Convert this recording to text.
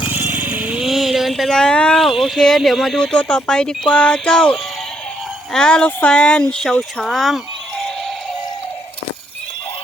นี่เดินไปแล้ว โอเค เดี๋ยวมาดูตัวต่อไปดีกว่าเจ้า elephant เจ้าช้าง